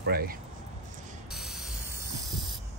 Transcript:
Spray.